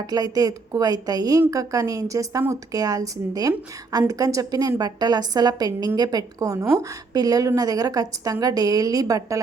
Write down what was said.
బట్టలు అయితే ఎక్కువ అవుతాయి ఇంకా, కానీ ఏం చేస్తాం, ఉతికేయాల్సిందే. అందుకని చెప్పి నేను బట్టలు అస్సలు పెండింగే పెట్టుకోను. పిల్లలు ఉన్న దగ్గర ఖచ్చితంగా డైలీ బట్టలు.